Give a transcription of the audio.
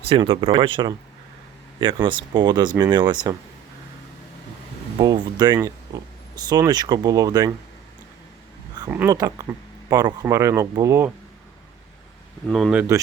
Всім доброго вечора. Як у нас погода змінилася? Був день, сонечко було вдень. Ну так, пару хмаринок було. Ну, не дощ.